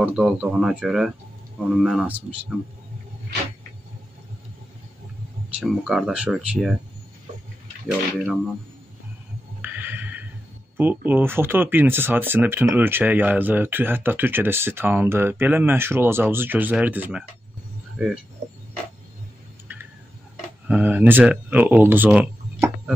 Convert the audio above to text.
Orada olduğuna görə onu mən açmışdım. Kim bu qardaş ölkəyə yollayıram onu. Bu foto bir neçə saat içində bütün ölkəyə yayıldı. Hətta Türkiyədə sizi tanındı. Belə məşhur olacağınızı gözləyirdinizmi? Xeyr. Necə oldunuz o?